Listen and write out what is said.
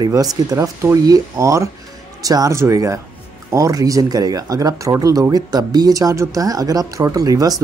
Reverse की तरफ, तो ये और चार्ज होएगा और रीजन करेगा। अगर आप थ्रॉटल दोगे तब भी ये चार्ज होता है, अगर आप थ्रॉटल रिवर्स।